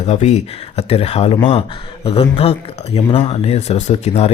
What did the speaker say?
લગાવી અત્યારે હાલમાં ગંગા, યમુના અને સરસ્વતી કિનારે.